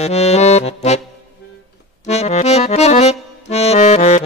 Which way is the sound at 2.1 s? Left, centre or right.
Left.